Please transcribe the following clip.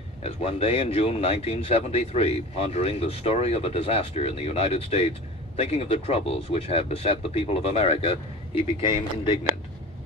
As one day in June 1973, pondering the story of a disaster in the United States, thinking of the troubles which have beset the people of America, he became indignant.